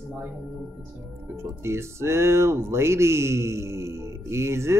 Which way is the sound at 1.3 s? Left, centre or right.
Right.